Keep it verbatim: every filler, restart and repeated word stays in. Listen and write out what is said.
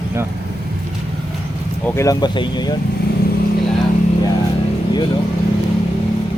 No? Okay lang ba sa inyo yon? Sila. Yan. Yun, no?